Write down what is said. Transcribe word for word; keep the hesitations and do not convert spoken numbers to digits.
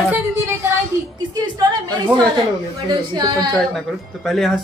अच्छा दीदी लेकर आई थी, किसकी स्टॉल है? मेरी स्टॉल है। हो गया, चलो हो गया, बड़े होशियार पंचायत ना करो। तो पहले यहाँ।